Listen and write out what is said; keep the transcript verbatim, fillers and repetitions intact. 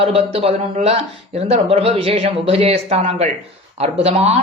பத்து பதினொன்றுல இருந்த ரொம்ப ரொம்ப விசேஷம் உபஜயஸ்தானங்கள் அற்புதமான.